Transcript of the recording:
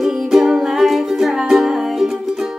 Live your life right.